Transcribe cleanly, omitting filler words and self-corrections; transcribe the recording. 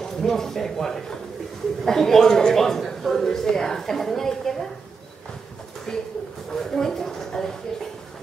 No sé cuál es. Tú ponlo, pon. Donde sea. ¿Cataluña a la izquierda? Sí. No entra a la izquierda.